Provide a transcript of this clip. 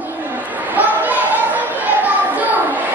Mwambie Yesu ndiye bazuu.